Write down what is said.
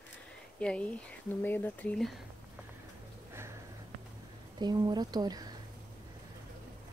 E aí, no meio da trilha, tem um oratório.